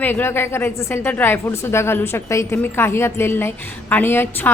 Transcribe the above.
वेगळं काय करायचं असेल तर ड्रायफ्रूटसुद्धा घालू शकता. इथे मी काही घातलेलं नाही आणि छान.